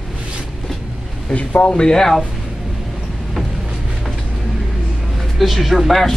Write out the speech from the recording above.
As you follow me out, this is your master.